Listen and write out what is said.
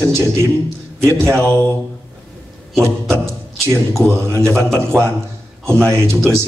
Chân Trời Tím, viết theo một tập truyện của nhà văn Văn Quang. Hôm nay chúng tôi xin.